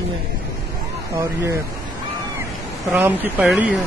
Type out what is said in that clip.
और ये राम की पैड़ी है।